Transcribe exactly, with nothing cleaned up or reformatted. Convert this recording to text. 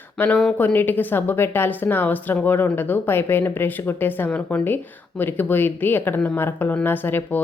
మనం కొన్నిటికి సబ్బు పెట్టాల్సిన అవసరం కూడా ఉండదు. పై పైన బ్రష్ కొట్టేసామనుకోండి మురికిపోయిద్ది, ఎక్కడన్నా మరకలు ఉన్నా సరే పో.